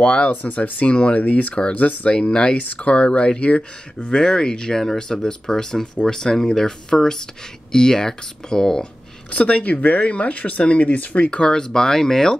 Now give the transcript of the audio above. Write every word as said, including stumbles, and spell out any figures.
While since I've seen one of these cards. This is a nice card right here. Very generous of this person for sending me their first E X pull. So thank you very much for sending me these free cards by mail.